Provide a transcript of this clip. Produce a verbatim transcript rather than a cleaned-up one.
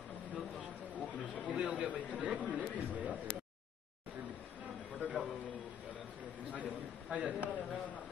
हो गया हो गया भाई। आ जाओ आ जाओ।